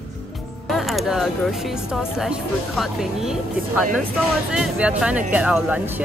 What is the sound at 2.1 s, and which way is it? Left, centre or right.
Speech, centre.